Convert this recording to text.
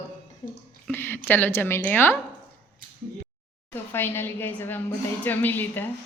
ચલો જમી લે હો. તો ફાઇનલી ગાઈઝ, હવે અમે બધા જમી લીધા.